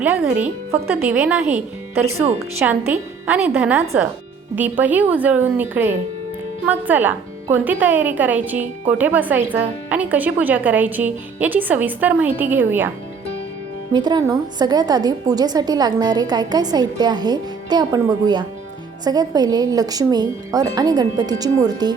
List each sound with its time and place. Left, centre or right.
0.0 s a woman's voice: centre
13.9 s a woman's voice: centre